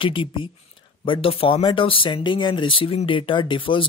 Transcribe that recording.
but the format of sending and receiving data differs